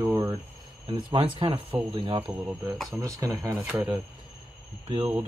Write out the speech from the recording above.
And mine's kind of folding up a little bit, so I'm just going to kind of try to build.